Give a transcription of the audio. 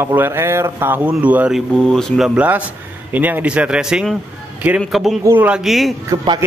RR tahun 2019. Ini yang edisi Racing, kirim ke Bengkulu lagi, pakai.